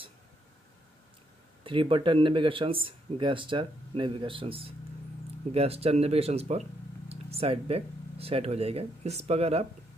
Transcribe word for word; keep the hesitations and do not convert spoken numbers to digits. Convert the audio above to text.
Three button navigations, gesture navigations, gesture navigations पर side back set हो जाएगा। इस प्रकार आप।